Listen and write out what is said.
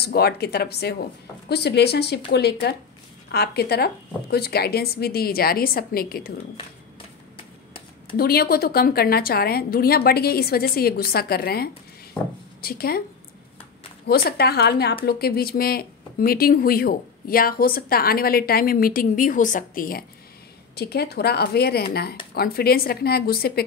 God की तरफ से हो। कुछ रिलेशनशिप को लेकर आपके तरफ कुछ गाइडेंस भी दी जा रही है सपने के थ्रू। दूरियों को तो कम करना चाह रहे हैं, दूरियां बढ़ गई इस वजह से ये गुस्सा कर रहे हैं, ठीक है। हो सकता है हाल में आप लोग के बीच में मीटिंग हुई हो, या हो सकता है आने वाले टाइम में मीटिंग भी हो सकती है, ठीक है। थोड़ा अवेयर रहना है, कॉन्फिडेंस रखना है, गुस्से पे।